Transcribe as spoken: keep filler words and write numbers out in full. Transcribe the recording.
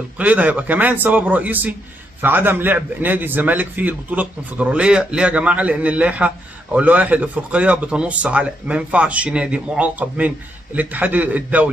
القيد هيبقى كمان سبب رئيسي في عدم لعب نادي الزمالك في البطولة الكونفدراليه. ليه يا جماعة؟ لأن اللائحة أو اللوائح الافريقية بتنص على ما ينفعش نادي معاقب من الاتحاد الدولي.